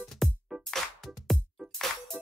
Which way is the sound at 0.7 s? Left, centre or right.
Centre.